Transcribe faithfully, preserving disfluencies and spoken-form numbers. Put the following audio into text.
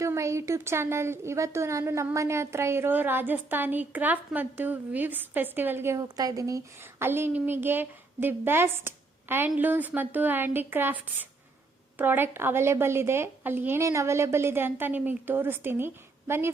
To my YouTube channel. ಇವತ್ತು ನಾನು ನಮ್ಮನೆ ಹತ್ರ ಇರೋ ರಾಜಸ್ಥಾನಿ ಕ್ರಾಫ್ಟ್ ಮತ್ತು ವೀವ್ಸ್ ಫೆಸ್ಟಿವಲ್ಗೆ ಹೋಗ್ತಾ ಇದ್ದೀನಿ. ಅಲ್ಲಿ ನಿಮಗೆ the best handlooms ಮತ್ತು handicrafts product available ಇದೆ. ಅಲ್ಲಿ ಏನೇನು ಅವೈಲೇಬಲ್ ಇದೆ ಅಂತ ನಿಮಗೆ ತೋರಿಸ್ತೀನಿ, ಬನ್ನಿ.